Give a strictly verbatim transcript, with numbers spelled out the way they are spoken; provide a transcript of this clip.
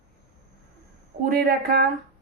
কুড়ে রাখা।